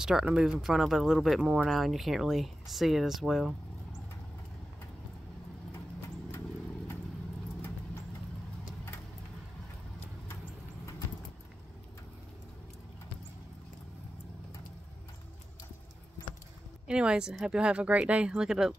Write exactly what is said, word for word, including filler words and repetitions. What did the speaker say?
Starting to move in front of it a little bit more now, and you can't really see it as well. Anyways, hope you'll have a great day. Look at the